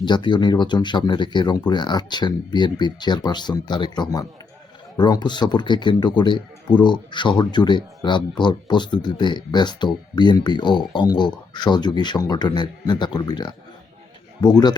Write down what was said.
জাতীয় নির্বাচন সামনে রেখে রংপুরে আসছেন বিএনপির চেয়ারপারসন তারেক রহমান। রংপুর সফরকে কেন্দ্র করে পুরো শহর জুড়ে রাতভর প্রস্তুতিতে ব্যস্ত বিএনপি ও অঙ্গ সহযোগী সংগঠনের নেতাকর্মীরা। বগুড়া।